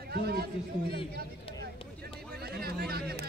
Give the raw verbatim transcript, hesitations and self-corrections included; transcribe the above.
दो एक के स्कोर में। अब आ गए।